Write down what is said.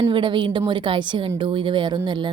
ഇവിടെ വീണ്ടും ഒരു കാഴ്ച കണ്ടു. ഇത് വേറൊന്നുമല്ല,